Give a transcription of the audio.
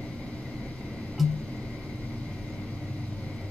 (no speech)